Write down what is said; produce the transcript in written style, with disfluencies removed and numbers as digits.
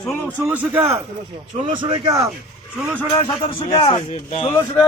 1600 টাকা, 1600 টাকা, 1600 টাকা, 1700 টাকা, 1600 টাকা।